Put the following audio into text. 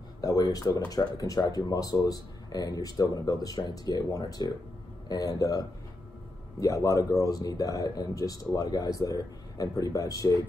That way you're still going to contract your muscles and you're still going to build the strength to get one or two. And yeah, a lot of girls need that, and just a lot of guys that are in pretty bad shape.